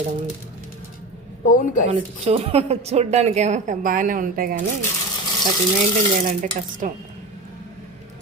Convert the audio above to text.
అవును. మనం చూడ్డానికి ఏమో బాగానే ఉంటాయి కానీ వాటిని మెయింటైన్ చేయాలంటే కష్టం.